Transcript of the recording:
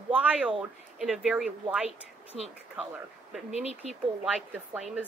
Wild in a very light pink color, but many people like the Flame.